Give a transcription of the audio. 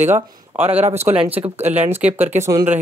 देगा। और अगर आप इसको लैंडस्केप करके सुन रहे